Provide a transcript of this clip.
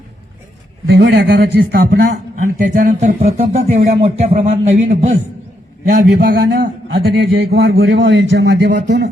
दहिवड आगाराची स्थापना आणि त्याच्यानंतर प्रथमतःच एवढ्या मोठ्या प्रमाणात नवीन बस या विभागानं आदरणीय जयकुमार गोरेभाऊ यांच्या माध्यमातून.